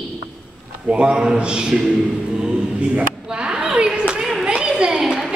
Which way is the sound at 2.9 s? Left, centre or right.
Centre.